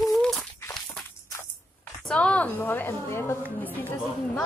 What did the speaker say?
Sånn, nå har vi endelig fått bestilt oss i.